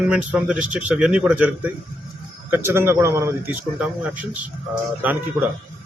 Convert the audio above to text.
From the districts అవన్నీ కూడా జరుగుతాయి. ఖచ్చితంగా కూడా మనం అది తీసుకుంటాము యాక్షన్స్. దానికి కూడా.